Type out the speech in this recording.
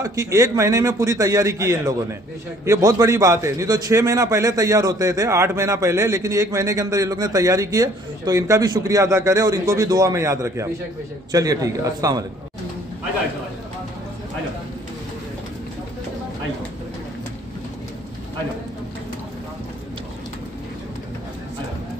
कि एक महीने में पूरी तैयारी की है इन लोगों ने, ये बहुत बड़ी बात है। नहीं तो 6 महीना पहले तैयार होते थे, 8 महीना पहले, लेकिन एक महीने के अंदर ये लोग ने तैयारी की है, तो इनका भी शुक्रिया अदा करें और इनको भी दुआ में याद रखें आप। चलिए ठीक है, अस्सलाम वालेकुम। आ जाओ, आ जाओ, आइए, आ जाओ।